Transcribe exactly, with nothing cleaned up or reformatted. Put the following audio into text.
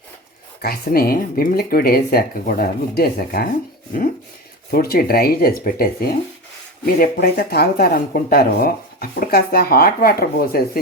కాస్తని Vim liquid వేసాక కూడా రుద్దేశాక ఉమ్, తుడిచి డ్రై చేసి పెట్టేసి, మీరు ఎప్పుడైతే తాగుతారనుకుంటారో అప్పుడు కాస్త హాట్ వాటర్ పోసేసి.